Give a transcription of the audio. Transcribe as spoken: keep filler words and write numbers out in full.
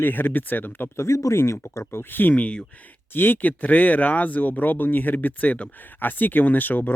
Гербіцидом, тобто від бур'янів покропив хімією. Тільки три рази оброблені гербіцидом. А скільки вони ще оброблені?